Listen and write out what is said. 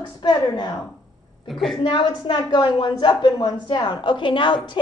Looks better now. Because now it's not going one's up and one's down. Okay, now